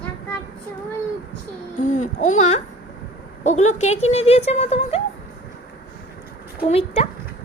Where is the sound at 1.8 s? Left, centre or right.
Left.